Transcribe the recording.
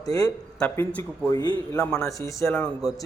తప్పించుకుపోయి ఇలా మన శ్రీశైలంకి వచ్చి.